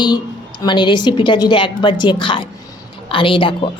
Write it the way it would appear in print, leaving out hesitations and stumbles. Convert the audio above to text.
মানে রেসিপিটা যদি একবার যে খায়। আর এই দেখো।